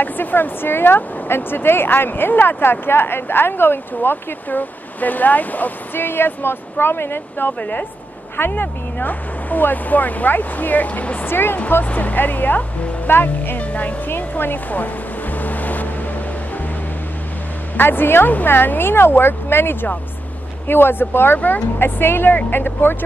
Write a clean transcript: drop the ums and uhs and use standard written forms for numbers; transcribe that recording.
From Syria, and today I'm in Latakia and I'm going to walk you through the life of Syria's most prominent novelist, Hanna Mina, who was born right here in the Syrian coastal area back in 1924. As a young man, Mina worked many jobs. He was a barber, a sailor, and a porter.